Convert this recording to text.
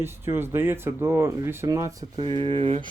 Здається, до 18.